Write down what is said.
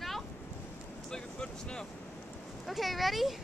Snow? It's like a foot of snow. Okay, ready?